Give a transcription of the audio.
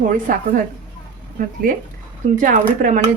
थोडी साखर घातली आहे. तुमच्या आवडीप्रमाणे.